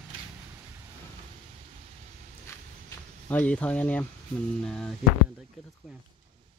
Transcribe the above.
Thôi vậy thôi anh em, mình video tới kết thúc nha.